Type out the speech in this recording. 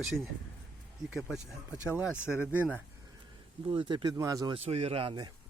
Осінь тільки почалась, середина. Будете підмазувати свої рани.